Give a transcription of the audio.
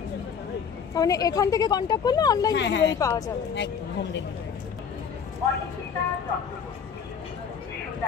মানে এখান থেকে কন্ট্যাক্ট করলে অনলাইন ডেলিভারি পাওয়া যাবে। একদম হোম ডেলিভারি।